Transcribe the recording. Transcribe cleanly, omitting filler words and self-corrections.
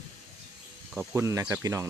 ขอบคุณนะครับพี่น้อง